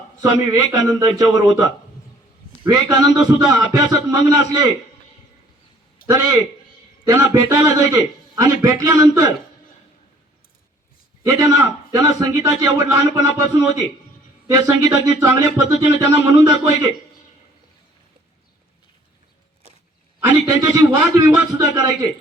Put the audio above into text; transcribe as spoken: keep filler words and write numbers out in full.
स्वामी विवेकानंदांच्यावर होता. विवेकानंद सुद्धा अभ्यासात मग्न असले तरी त्यांना भेटायला जायचे आणि भेटल्यानंतर ते त्यांना त्यांना संगीताची आवड लहानपणापासून होती. ते संगीत अगदी चांगल्या पद्धतीने त्यांना म्हणून दाखवायचे आणि त्यांच्याशी वादविवाद सुद्धा करायचे.